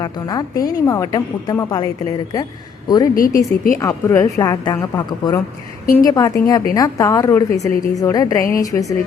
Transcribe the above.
பார்த்தோன்னா தேனி மாவட்டம் உத்தமபாளையத்தில் இருக்க ஒரு DTCP approval flat தாங்க பார்க்க போகிறோம். இங்கே பார்த்தீங்க அப்படின்னா தார் ரோடு ஃபெசிலிட்டிஸோட ட்ரைனேஜ் ஃபெசிலிட்டி.